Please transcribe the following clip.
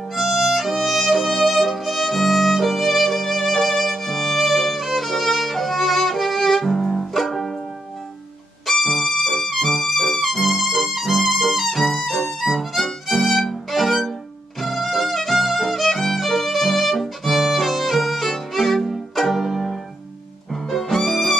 (no speech)